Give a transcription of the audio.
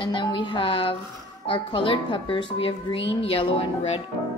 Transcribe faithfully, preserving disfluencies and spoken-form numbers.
And then we have our colored peppers. We have green, yellow, and red.